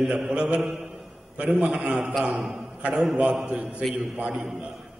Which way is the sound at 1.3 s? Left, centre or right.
Right.